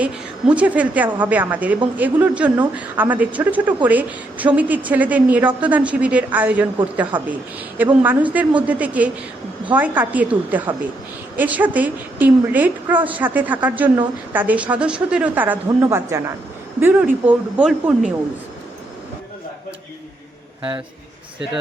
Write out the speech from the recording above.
মুছে ফেলতে হবে আমাদের এবং এগুলোর জন্য আমাদের ছোট ছোট করে সমিতির ছেলেদের নিয়ে রক্তদান শিবিরের আয়োজন করতে হবে এবং মানুষদের মধ্যে থেকে ভয় কাটিয়ে তুলতে হবে। এর সাথে team red cross সাথে থাকার জন্য তাদের সদস্যদেরও তারা ধন্যবাদ জানান। Bureau report, Bolpur news. হ্যাঁ, সেটা।